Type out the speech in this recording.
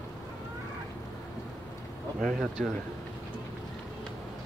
Mary had children.